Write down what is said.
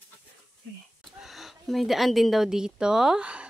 Okay. May daan din daw dito.